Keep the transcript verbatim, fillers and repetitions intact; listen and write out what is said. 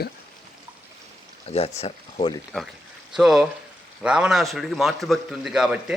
Sir, hold it. Okay. So రావణాసురుడికి మాతృభక్తి ఉంది కాబట్టి.